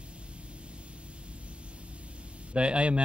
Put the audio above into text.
I